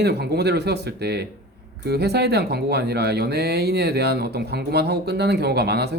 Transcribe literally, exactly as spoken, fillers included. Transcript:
광고 모델로 세웠을 때 그 회사에 대한 광고가 아니라 연예인에 대한 어떤 광고만 하고 끝나는 경우가 많아서.